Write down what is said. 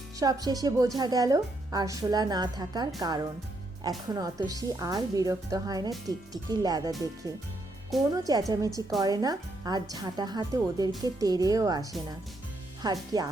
সবশেষে বোঝা গেল আরশোলা না থাকার কারণ। এখন অতসী আর বিরক্ত হয় না টিকটিকি ল্যাদা দেখে, কোনো চেঁচামেচি করে না, আর ঝাঁটা হাতে ওদেরকে তেড়েও আসে না। আর কি।